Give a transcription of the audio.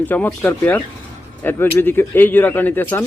চমৎকার পেয়ার। এরপর যদি কেউ এই জোড়াটা নিতে চান।